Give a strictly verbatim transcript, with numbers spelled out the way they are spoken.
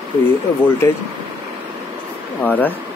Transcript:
तो ये वोल्टेज आ रहा है।